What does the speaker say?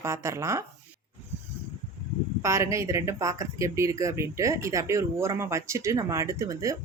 பார்த்துடலாம். பாருங்கள், இது ரெண்டும் பார்க்குறதுக்கு எப்படி இருக்குது அப்படின்ட்டு. இதை அப்படியே ஒரு ஓரமாக வச்சுட்டு நம்ம அடுத்து வந்து